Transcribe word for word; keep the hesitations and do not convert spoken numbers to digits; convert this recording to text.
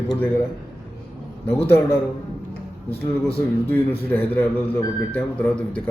Airport దగ్గర నవ్వుతూ ఉన్నారు. ముస్లింల కోసం ఉర్దూ యూనివర్సిటీ హైదరాబాద్లో ఒకటి పెట్టాము. తర్వాత.